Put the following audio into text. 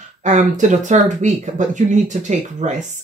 To the third week, but you need to take rest.